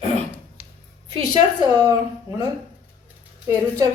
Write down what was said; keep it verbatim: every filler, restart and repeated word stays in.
Fishers म्हणून पेरूच्या.